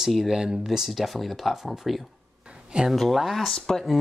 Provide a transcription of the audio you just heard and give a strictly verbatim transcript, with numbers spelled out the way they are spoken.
Then this is definitely the platform for you. And last but